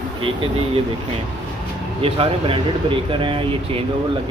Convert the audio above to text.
ठीक है जी, ये देखें, ये सारे ब्रांडेड ब्रेकर हैं, ये चेंज ओवर लगे।